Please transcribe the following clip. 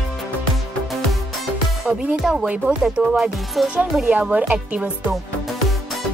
अभिनेता वैभव तत्ववादी सोशल मीडियावर ॲक्टिव्ह असतो.